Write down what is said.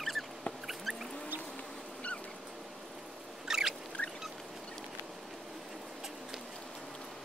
(no speech)